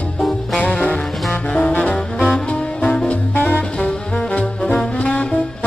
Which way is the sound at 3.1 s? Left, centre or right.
Left.